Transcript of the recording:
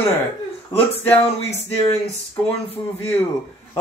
Looks down wi sneering, scornfu view.